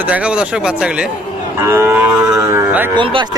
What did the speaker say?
দেখাবো দর্শক বাচ্চাগুলি। ভাই, কোন পাশ?